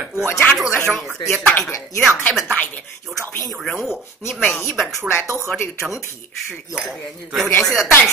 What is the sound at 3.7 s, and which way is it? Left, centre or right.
Speech, centre.